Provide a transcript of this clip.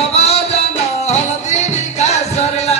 ଭଜନ ହଳଦୀ ବିକା ସରଲା।